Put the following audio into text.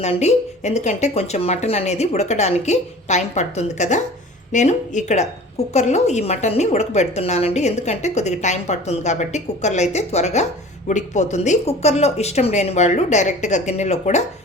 అండి. ఎందుకంటే కొంచెం మటన్ అనేది ఉడకడానికి టైం పడుతుంది కదా. నేను ఇక్కడ కుక్కర్లో ఈ మటన్ని ఉడకబెడుతున్నానండి. ఎందుకంటే కొద్దిగా టైం పడుతుంది కాబట్టి కుక్కర్లో అయితే త్వరగా ఉడికిపోతుంది. కుక్కర్లో ఇష్టం లేని వాళ్ళు డైరెక్ట్గా గిన్నెలో కూడా